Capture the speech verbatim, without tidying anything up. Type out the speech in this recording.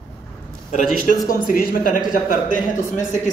resistance को हम series में कनेक्ट जब करते हैं तो उसमें से किस